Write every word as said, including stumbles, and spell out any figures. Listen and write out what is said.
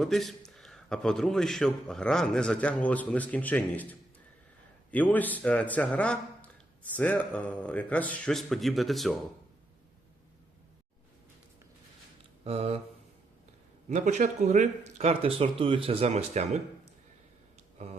А по-друге, щоб гра не затягувалась у нескінченність. І ось е, ця гра — це е, якраз щось подібне до цього. Е, На початку гри карти сортуються за мастями.